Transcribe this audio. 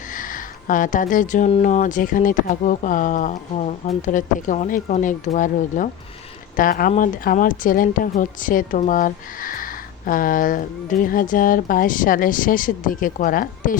তাদের জন্য যেখানে থাকুক অন্তরের থেকে অনেক অনেক দোয়া রইল। তা আমার চ্যানেলটা হচ্ছে তোমার 2022 সালের শেষের দিকে করা, 23।